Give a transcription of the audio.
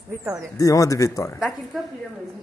Vitória. De onde, Vitória? Daqui de Campina mesmo.